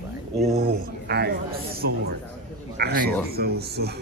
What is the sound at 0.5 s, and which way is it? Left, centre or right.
Speech, right.